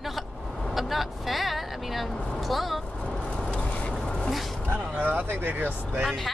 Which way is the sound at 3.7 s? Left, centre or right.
Left.